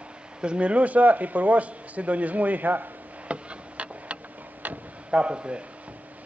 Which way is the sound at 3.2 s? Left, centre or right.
Right.